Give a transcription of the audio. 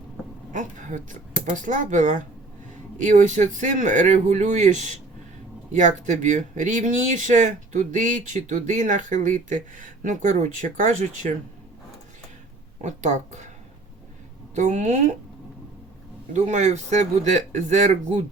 Оп, от послабила. І ось оцим регулюєш, як тобі, рівніше, туди чи туди нахилити. Ну, коротше кажучи, отак. Тому, думаю, все буде sehr gut.